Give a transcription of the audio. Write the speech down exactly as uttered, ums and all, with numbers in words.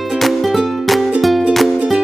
(no speech)